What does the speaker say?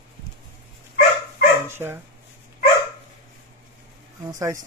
Ayan siya. Ang size